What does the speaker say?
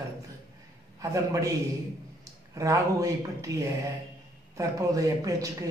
கருத்து. அதன்படி ராகுவை பற்றிய தற்போதைய பேச்சுக்கு.